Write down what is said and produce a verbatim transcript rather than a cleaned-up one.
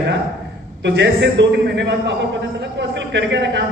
तो जैसे दो तीन महीने बाद पापा को पता चला तो आजकल कर क्या रहा, काम।